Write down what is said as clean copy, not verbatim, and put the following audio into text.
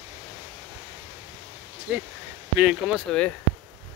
Sí, miren cómo se ve.